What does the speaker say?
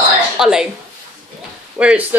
are lame. Whereas